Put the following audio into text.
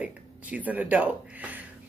Like, she's an adult.